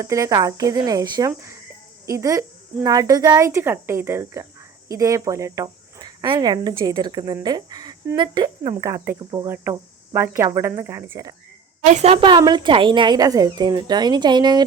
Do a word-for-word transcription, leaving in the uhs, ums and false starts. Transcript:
ത്തിലേക്ക് ആക്കിയതിന് ശേഷം ഇത് നടുകായിട്ട് കട്ട് ചെയ്തെടുക്കുക, ഇതേപോലെ കേട്ടോ. അങ്ങനെ രണ്ടും ചെയ്തെടുക്കുന്നുണ്ട്. എന്നിട്ട് നമുക്ക് അകത്തേക്ക് പോകാം കേട്ടോ. ബാക്കി അവിടെ നിന്ന് കാണിച്ചു തരാം. ഗൈസ്, അപ്പോൾ നമ്മൾ ചൈന ഗ്രാസ് എടുത്തിട്ടുണ്ട് കേട്ടോ. ഇനി ചൈന.